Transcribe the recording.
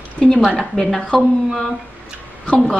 Thế nhưng mà đặc biệt là không có.